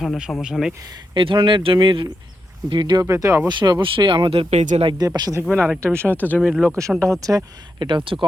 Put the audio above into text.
ধরনের সমস্যা নেই। এই ধরনের জমির ভিডিও পেতে অবশ্যই অবশ্যই আমাদের পেজে লাইক দিয়ে পাশে থাকবেন। আরেকটা বিষয় হচ্ছে জমির লোকেশনটা হচ্ছে, এটা হচ্ছে।